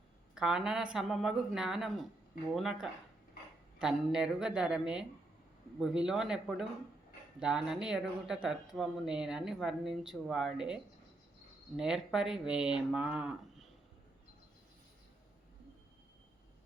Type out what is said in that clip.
కానన సమమగు జ్ఞానము బూనక తన్నెరుగ దరమే భువిలో నెప్పుడుం దానని ఎరుగుట తత్వము నేనని వర్ణించువాడే నేర్పరి వేమ.